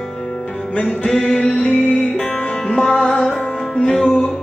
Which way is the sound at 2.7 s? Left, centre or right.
Centre.